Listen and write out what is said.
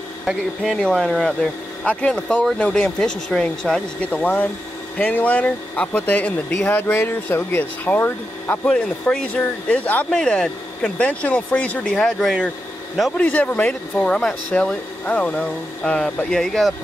I get your panty liner out there. I couldn't afford no damn fishing string, so I just get the line, panty liner. I put that in the dehydrator so it gets hard. I put it in the freezer. I've made a conventional freezer dehydrator. Nobody's ever made it before. I might sell it. I don't know. But yeah, you gotta